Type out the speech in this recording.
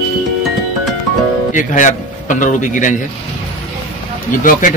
1015 रुपये की रेंज है। ये ब्रॉकेट।